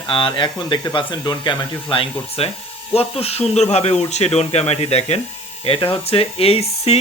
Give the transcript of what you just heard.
আর এখন দেখতে পাচ্ছেন ড্রোন ক্যামেরাটি ফ্লাইং করছে, কত সুন্দরভাবে উঠছে ড্রোন ক্যামেরাটি দেখেন। এটা হচ্ছে HC।